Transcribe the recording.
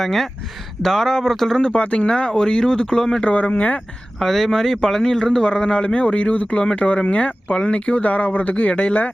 தாராபுரத்துலேருந்து பார்த்தீங்கன்னா ஒரு 20 கிலோமீட்டர் வருங்க. அதே மாதிரி பழனியிலிருந்து வர்றதுனாலுமே ஒரு 20 கிலோமீட்டர் வருங்க. பழனிக்கும் தாராபுரத்துக்கும் இடையில.